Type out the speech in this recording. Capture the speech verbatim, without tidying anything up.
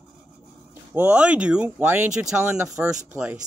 Well, I do. Why didn't you tell in the first place?